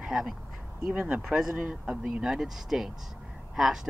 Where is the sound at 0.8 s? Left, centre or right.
Right.